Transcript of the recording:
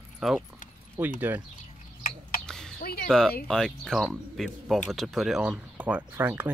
Oh, what are you doing? What are you doing, But I can't be bothered to put it on, quite frankly.